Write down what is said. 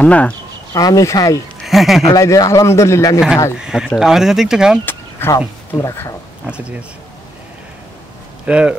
না আমি খাই, আলহামদুলিল্লাহ আমি খাই। আচ্ছা, আমাদের সাথে একটু খান। খাও, তোমরা খাও। আচ্ছা ঠিক আছে। এটা।